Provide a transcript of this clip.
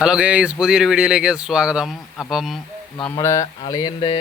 Hello guys, പുതിയൊരു വീഡിയോയിലേക്ക് സ്വാഗതം. അപ്പം നമ്മുടെ അളിയന്റെ